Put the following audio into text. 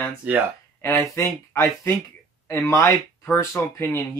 Yeah. And I think, in my personal opinion,